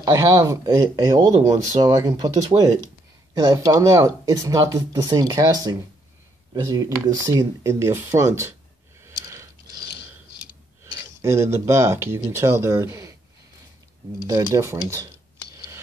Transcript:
I have a older one, so I can put this with it. And I found out it's not the same casting. As you can see in the front and in the back, you can tell they're different.